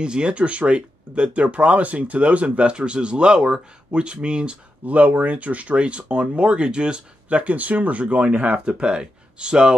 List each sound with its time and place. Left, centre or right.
0.0 s speech: right
4.9 s speech: right